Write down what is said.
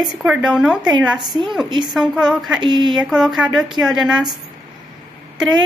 Esse cordão não tem lacinho e é colocado aqui, olha, nas três.